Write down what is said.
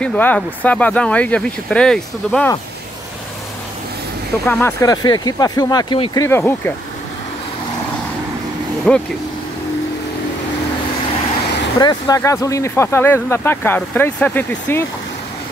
Do Argo, sabadão aí, dia 23, tudo bom? Tô com a máscara feia aqui para filmar aqui o incrível Hulk, ó. Hulk. O preço da gasolina em Fortaleza ainda tá caro, 3,75.